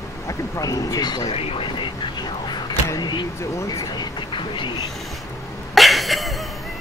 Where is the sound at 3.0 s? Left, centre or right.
Left.